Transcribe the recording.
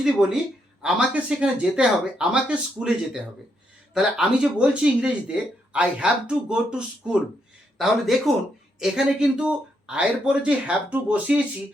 যদি বলি আমাকে সেখানে যেতে হবে, আমাকে স্কুলে যেতে হবে, তাহলে আমি যে বলছি ইংরেজিতে "I have to go to school", তাহলে দেখুন, এখানে কিন্তু আয়ের পরে যে have to বসিয়েছি।